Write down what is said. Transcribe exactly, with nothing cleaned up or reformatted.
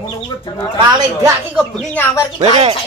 Paling gak ki kok bengi nyawer ki. Kowe.